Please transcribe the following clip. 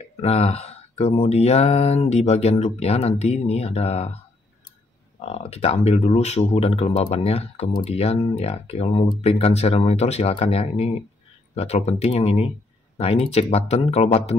Nah, kemudian di bagian loopnya nanti ini ada kita ambil dulu suhu dan kelembabannya. Kemudian ya kalau mau printkan serial monitor silakan ya. Ini nggak terlalu penting yang ini. Nah, ini cek button. Kalau button.